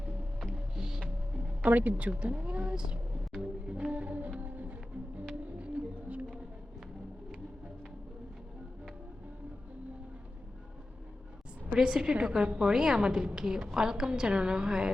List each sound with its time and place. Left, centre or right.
0.3 s music: centre
1.6 s speech: right
2.7 s speech: centre
3.4 s music: centre
5.5 s music: right
11.8 s a woman's voice: centre